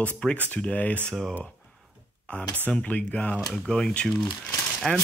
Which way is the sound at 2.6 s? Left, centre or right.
Centre.